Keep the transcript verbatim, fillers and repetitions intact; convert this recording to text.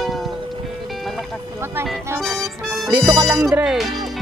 Dito ka lang, Dre.